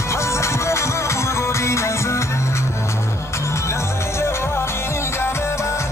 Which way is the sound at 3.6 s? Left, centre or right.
Left.